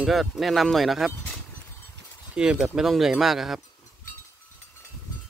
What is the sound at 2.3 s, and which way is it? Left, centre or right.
Speech, centre.